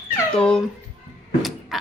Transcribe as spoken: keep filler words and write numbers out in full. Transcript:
তো।